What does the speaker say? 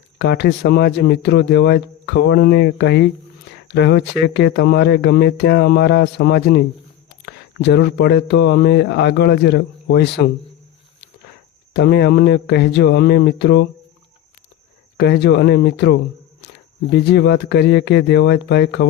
કાઠી સમાજ મિત્રો દેવાયત ખવડને કહી રહ્યો છે કે તમારે ગમે ત્યાં અમારા સમાજની જરૂર પડે તો અમે આગળ જ હોઈશું, તમે અમને કહેજો, અમે મિત્રો કહેજો. અને મિત્રો, બીજી વાત કરીએ કે દેવાયતભાઈ ખવડ.